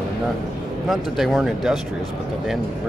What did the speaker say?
Not that they weren't industrious, but they didn't